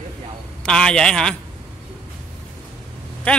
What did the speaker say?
À vậy hả? Cái